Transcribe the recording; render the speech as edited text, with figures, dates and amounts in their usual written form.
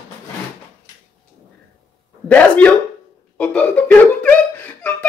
10 mil. O dono tá perguntando. Não tá.